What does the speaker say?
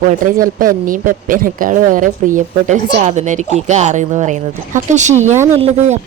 അപ്പോഴേ ചിലപ്പോൾ എന്നെയും പെപ്പേനേക്കാൾ വേറെ പ്രിയപ്പെട്ട ഒരു സാധനമായിരിക്കും ഈ കാറ് എന്ന് പറയുന്നത്. അപ്പൊ ഷിയാന്നുള്ളത്.